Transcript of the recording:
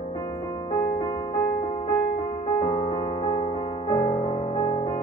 (no speech)